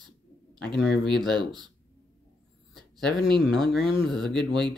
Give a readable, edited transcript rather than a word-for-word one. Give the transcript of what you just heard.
I can review those. 70 milligrams is a good weight.